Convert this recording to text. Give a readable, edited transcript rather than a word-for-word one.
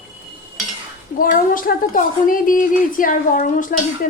গরম মশলা তো তখনই দিয়ে দিয়েছি, আর গরম মশলা দিতে।